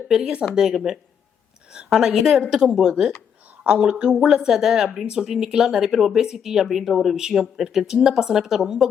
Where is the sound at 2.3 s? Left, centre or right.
Centre.